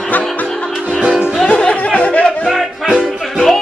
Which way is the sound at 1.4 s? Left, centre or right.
Left.